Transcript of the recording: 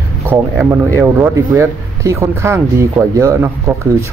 ของเอมานูเอล โรดริเกซที่ค่อนข้างดีกว่าเยอะเนาะก็คือ